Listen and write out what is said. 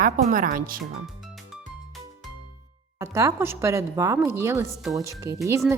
Помаранчева. А також перед вами є листочки різних.